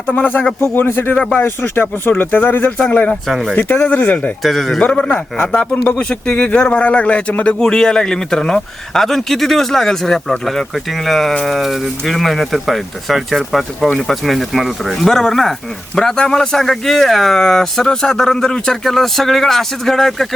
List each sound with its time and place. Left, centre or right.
0.1 s speech: left
3.2 s speech: centre
3.6 s speech: left
3.8 s speech: left
4.4 s speech: centre
4.8 s a man's voice: centre
5.5 s speech: left
6.0 s a man's voice: centre